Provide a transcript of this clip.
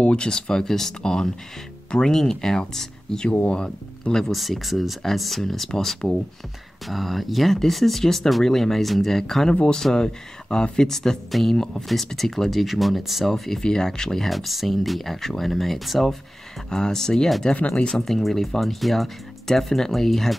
All just focused on bringing out your level 6s as soon as possible. Yeah, this is just a really amazing deck. Kind of also fits the theme of this particular Digimon itself if you actually have seen the actual anime itself. So yeah, definitely something really fun here. Definitely have